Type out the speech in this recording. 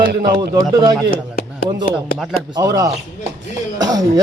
ಅಲ್ಲಿ ನಾವು ದೊಡ್ಡದಾಗಿ ಒಂದು ಅವರ.